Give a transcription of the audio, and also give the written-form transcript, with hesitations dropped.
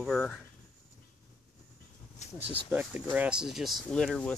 I suspect the grass is just littered with